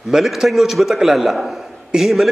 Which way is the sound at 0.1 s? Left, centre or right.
Centre.